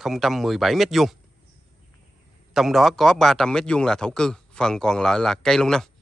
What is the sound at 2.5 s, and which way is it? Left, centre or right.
A man's voice, centre.